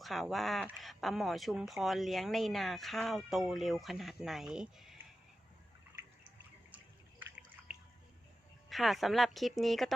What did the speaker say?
ค่ะว่าปลาหมอชุมพรเลี้ยงในนาข้าวโตเร็วขนาดไหน ค่ะสำหรับคลิปนี้ก็ต้อง